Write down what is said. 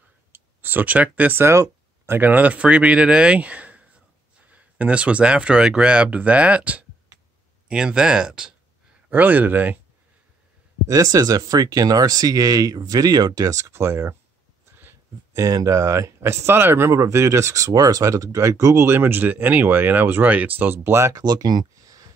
So check this out. I got another freebie today. And this was after I grabbed that and that earlier today. This is a freaking RCA video disc player. And I thought I remembered what video discs were, so I Googled imaged it anyway, and I was right. It's those black looking